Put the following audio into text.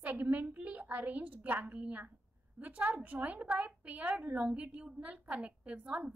Segmentally arranged ganglia है which are joined by paired longitudinal connectives on